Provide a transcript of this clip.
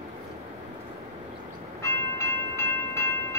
(no speech)